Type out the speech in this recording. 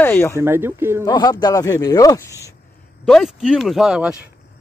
Aí, ó. Tem mais de 1 quilo, né? Olha o rabo dela vermelho. Oxe, 2 quilos já, eu acho.